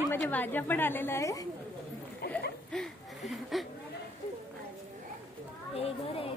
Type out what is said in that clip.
माझ्या बाजा पण आलेला आहे. हे घर आहे.